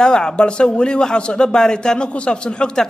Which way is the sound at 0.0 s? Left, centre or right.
Centre.